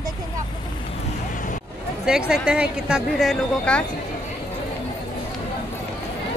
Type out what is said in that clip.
देखेंगे आप लोग। देख सकते हैं कितना भीड़ है लोगों का।